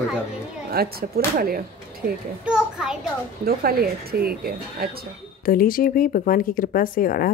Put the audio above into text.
अच्छा पूरा खा लिया, ठीक है। दो खा लिए, ठीक है, अच्छा। तो लीजिए भी भगवान की कृपा से और।